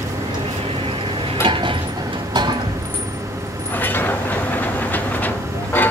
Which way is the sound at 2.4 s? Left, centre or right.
Right.